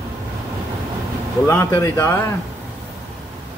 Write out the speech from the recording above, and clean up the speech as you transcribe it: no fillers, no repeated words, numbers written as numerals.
Pour l'entrée d'air.